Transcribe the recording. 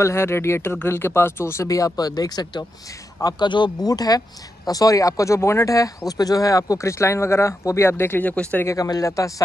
है radiator grille के पास, तो उसे भी आप देख सकते हो। आपका जो बूट है, सॉरी आपका जो बोनेट है उस पर जो है आपको क्रिच लाइन वगैरह वो भी आप देख लीजिए कुछ तरीके का मिल जाता है।